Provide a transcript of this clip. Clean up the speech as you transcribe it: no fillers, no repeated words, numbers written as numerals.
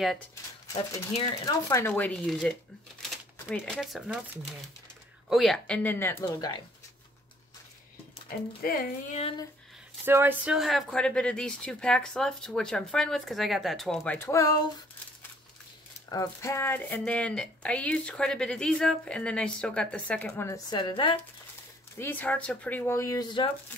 Yet left in here, and I'll find a way to use it. Wait, I got something else in here. Oh yeah, and then that little guy. And then, so I still have quite a bit of these two packs left, which I'm fine with because I got that 12 by 12 of pad. And then I used quite a bit of these up, and then I still got the second one set of that. These hearts are pretty well used up.